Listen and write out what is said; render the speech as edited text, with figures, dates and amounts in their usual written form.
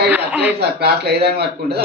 అట్లే సార్, క్రాస్లో ఏదైనా పట్టుకుంటుంది.